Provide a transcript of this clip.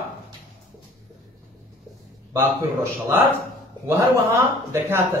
باکوور ڕۆژهەڵات و هەروەها دەکاتە.